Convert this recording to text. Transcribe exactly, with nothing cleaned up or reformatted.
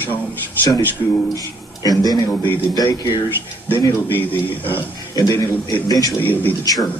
Homes, Sunday schools, and then it'll be the daycares, then it'll be the, uh, and then it'll eventually it'll be the church.